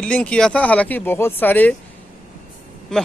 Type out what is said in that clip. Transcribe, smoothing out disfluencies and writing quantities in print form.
Seedling किया था। हालांकि बहुत सारे मैं